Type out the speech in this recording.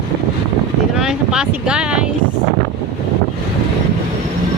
Dito na tayo sa Pasig, guys.